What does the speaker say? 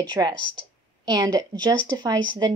Addressed, and justifies the